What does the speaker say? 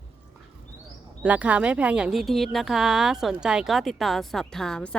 ราคาไม่แพงอย่างที่คิดนะคะ สนใจก็ติดต่อสอบถาม